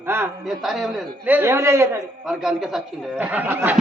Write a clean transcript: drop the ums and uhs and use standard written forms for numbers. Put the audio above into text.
ఏ సరే, ఏం లేదు. ఏం లేదు. వానికి అందుకే సచ్చిండే.